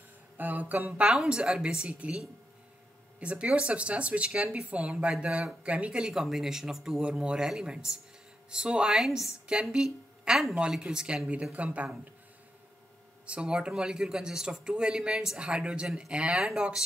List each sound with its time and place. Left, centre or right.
0.4 s a sound: right
1.0 s speech: centre
6.1 s speech: centre; by 12.0 s right
13.3 s speech: centre